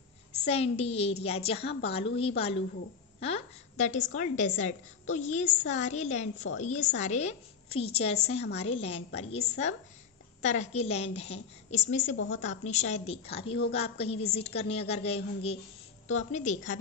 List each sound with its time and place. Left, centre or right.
0.5 s a woman's voice: left